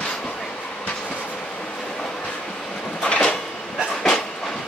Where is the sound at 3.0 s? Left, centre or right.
Left.